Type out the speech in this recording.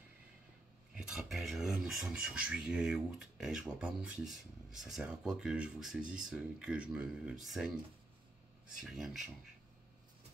Et te rappelle, nous sommes sur juillet et août, et je vois pas mon fils. Ça sert à quoi que je vous saisisse, que je me saigne, si rien ne change?